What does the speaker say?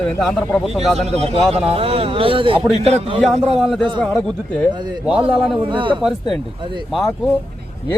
ఆంధ్ర ప్రభుత్వం కాదనేది ఒక వాదన. అప్పుడు ఇక్కడ ఈ ఆంధ్ర వాళ్ళ దేశం ఆడగుద్దితే వాళ్ళు అలానే వదిలేస్తే పరిస్థితి ఏంటి? మాకు ఏ